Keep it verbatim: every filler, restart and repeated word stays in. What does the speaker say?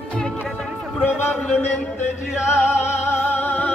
Probablemente ya.